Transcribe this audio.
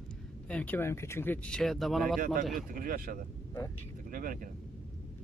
Benimki çünkü şey dabana batmadı. Benimki de takılıyor, tıkılıyor aşağıda. He? Tıkılıyor benimkine.